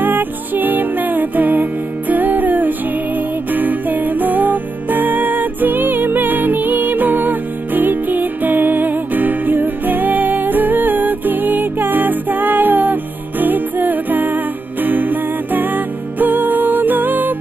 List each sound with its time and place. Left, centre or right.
0.0 s music: right